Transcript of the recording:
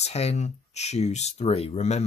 10, choose 3.